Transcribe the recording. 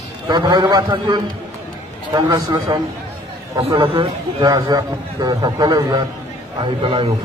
তো ধন্যবাদ থাকিল, কংগ্ৰেচুলেশ্যন সকলোকে যে আজি আপোনালোকে সকলোৱে ইয়াত আহি পেলাই।